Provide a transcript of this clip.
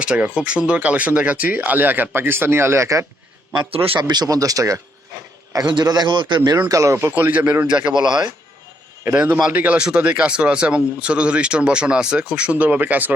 টাকা। খুব সুন্দর কালেকশন দেখাচ্ছি, আলিয়া কাট, পাকিস্তানি আলিয়া কাট, মাত্র 2650 টাকা। এখন যেটা দেখো একটা মেরুন কালার উপর, কলিজা মেরুন যাকে বলা হয়, এটা কিন্তু মাল্টি কালার সুতা দিয়ে কাজ করা আছে এবং ছোটো ছোটো স্টোন বসানো আছে, খুব সুন্দরভাবে কাজ করা।